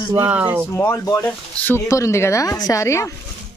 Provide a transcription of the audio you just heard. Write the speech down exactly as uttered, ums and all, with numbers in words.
Wow. Small border. Super ఉంది కదా శారీ.